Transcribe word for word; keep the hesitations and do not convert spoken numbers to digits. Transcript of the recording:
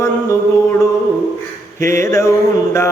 വന്നുകൂടൂ ഖേദവുണ്ടാ.